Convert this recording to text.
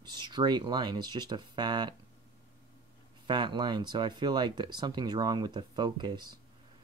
straight line. It's just a fat, fat line. So I feel like that something's wrong with the focus.